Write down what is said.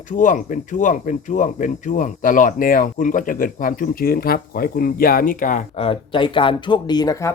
ช่วงเป็นช่วงเป็นช่วงเป็นช่วง ตลอดแนวคุณก็จะเกิดความชุ่มชื้นครับ ขอให้คุณยานิกาใจการโชคดีนะครับ